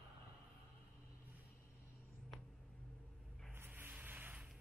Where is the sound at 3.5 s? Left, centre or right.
Right.